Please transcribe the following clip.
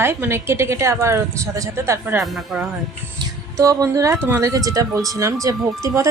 মানে কেটে কেটে আবার সাথে সাথে তারপর রান্না করা হয়। তো বন্ধুরা, তোমাদেরকে যেটা বলছিলাম যে ভক্তিপথে।